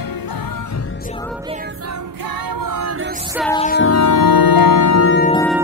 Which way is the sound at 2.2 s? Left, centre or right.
Right.